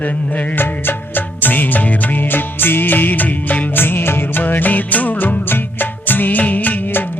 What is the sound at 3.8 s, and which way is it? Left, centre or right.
Music of bollywood, left.